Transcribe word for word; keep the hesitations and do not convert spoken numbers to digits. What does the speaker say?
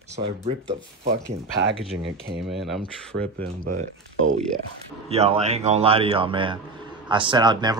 So I ripped the fucking packaging it came in. I'm tripping, but oh yeah. Y'all, I ain't gonna lie to y'all, man. I said I'd never